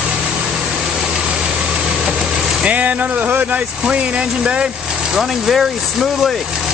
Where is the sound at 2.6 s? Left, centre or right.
Right.